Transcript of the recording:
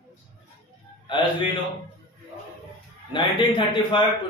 As we know, 1935 to